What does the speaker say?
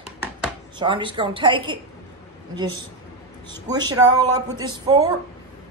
So I'm just going to take it and just squish it all up with this fork.